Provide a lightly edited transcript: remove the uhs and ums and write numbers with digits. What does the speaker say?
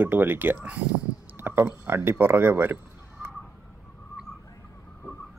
ഇട്ട് വലിക്കുക. അപ്പം അടി പുറകെ വരും.